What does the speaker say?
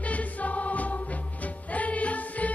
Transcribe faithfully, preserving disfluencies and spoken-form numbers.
Sång.